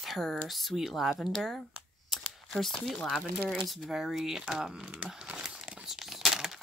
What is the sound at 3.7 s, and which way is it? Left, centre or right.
Speech, centre.